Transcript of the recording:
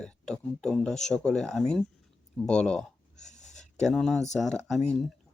তখন তোমরা সকলে আমিন বলো, কেননা যার আমিন।